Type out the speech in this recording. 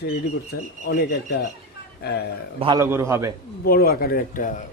Ready করছেন, অনেক একটা ভালো গরু হবে, বড় আকারের একটা।